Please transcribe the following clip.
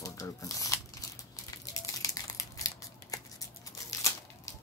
Open.